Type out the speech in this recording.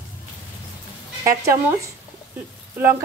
1 চামচ লঙ্কা।